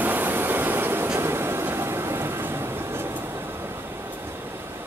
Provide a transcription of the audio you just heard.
(no speech)